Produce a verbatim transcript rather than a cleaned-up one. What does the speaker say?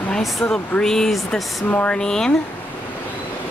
Nice little breeze this morning.